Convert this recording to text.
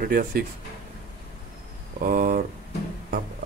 या 6 और आप।